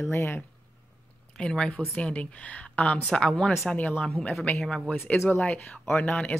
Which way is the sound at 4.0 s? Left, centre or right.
Centre.